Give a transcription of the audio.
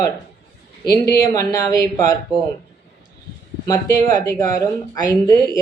இன்றைய மன்னாவை பார்ப்போம். மத்தேயு அதிகாரம் 5.